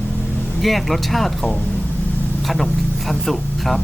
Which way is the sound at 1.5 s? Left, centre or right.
Left.